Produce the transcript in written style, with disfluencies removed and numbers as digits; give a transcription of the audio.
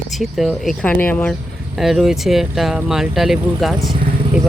তো এখানে আমার রয়েছে একটা মালটা লেবুর গাছ। এবার।